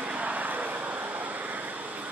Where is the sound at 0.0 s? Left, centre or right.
Right.